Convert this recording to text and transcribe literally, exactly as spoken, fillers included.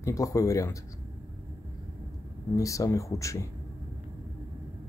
Неплохой вариант. Не самый худший.